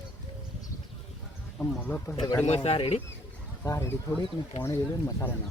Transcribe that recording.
આમ મલો તો. વળી મોય સા રેડી. સા રેડી, થોડીક ને પાણી રેડી ને મસાલો નાખ.